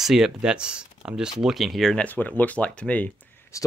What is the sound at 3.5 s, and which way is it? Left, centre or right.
Speech, left.